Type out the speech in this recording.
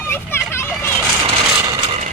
હિંચકા ખાઈ.